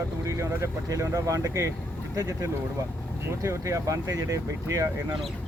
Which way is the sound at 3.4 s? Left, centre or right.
Right.